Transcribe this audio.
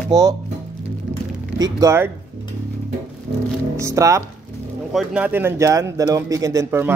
Po, pick guard, strap. Yung cord natin nandyan, dalawang pick and then per.